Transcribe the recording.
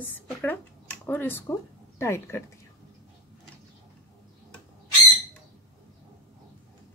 पकड़ा और इसको टाइट कर दिया।